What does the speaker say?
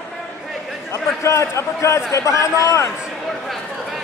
Uppercut, uppercut, stay behind the arms.